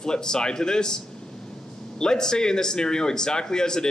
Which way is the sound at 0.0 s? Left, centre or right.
Centre.